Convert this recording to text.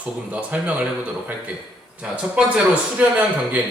조금 더 설명을 해보도록 할게요. 자, 첫 번째로 수렴형 경계입니다.